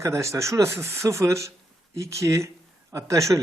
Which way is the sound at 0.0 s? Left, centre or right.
Right.